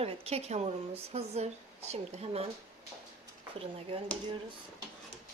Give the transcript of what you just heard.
Evet, kek hamurumuz hazır. Şimdi hemen fırına gönderiyoruz.